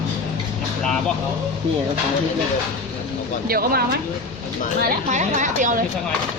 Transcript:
น้ำปลาบ่ นี่ครับ เดี๋ยวก็มาไหม มาแล้ว มาแล้ว มาแล้ว เดี๋ยวเลย